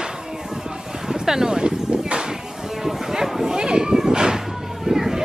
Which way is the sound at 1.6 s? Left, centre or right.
Right.